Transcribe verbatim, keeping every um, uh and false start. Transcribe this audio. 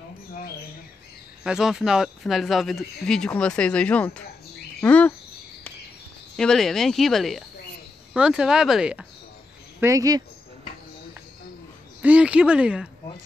Mas vamos final, finalizar o vídeo com vocês hoje junto? Hã? Vem, baleia, vem aqui, baleia. Onde você vai, baleia? Vem aqui. Vem aqui, baleia.